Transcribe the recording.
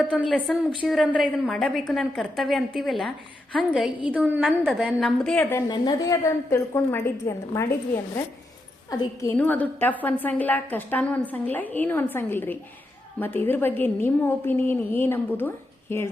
ಇವತ್ತೊಂದು ಲೆಸನ್ ಮುಗಿಸಿದ್ರಂದ್ರೆ ಇದನ್ನು ಮಾಡಬೇಕು, ನನ್ನ ಕರ್ತವ್ಯ ಅಂತೀವಲ್ಲ, ಹಂಗೆ ಇದು ನಂದದ, ನಮ್ಮದೇ ಅದ, ನನ್ನದೇ ಅದ ಅಂತ ತಿಳ್ಕೊಂಡು ಮಾಡಿದ್ವಿ ಅಂದ್ರೆ ಅದಕ್ಕೇನು ಅದು ಟಫ್ ಅನ್ಸಂಗಿಲ್ಲ, ಕಷ್ಟನೂ ಅನ್ಸಂಗಿಲ್ಲ, ಏನೂ ಅನ್ಸಂಗಿಲ್ಲ ರೀ. ಮತ್ತು ಇದ್ರ ಬಗ್ಗೆ ನಿಮ್ಮ ಒಪಿನಿಯನ್ ಏನಂಬುದು ಹೇಳಿ.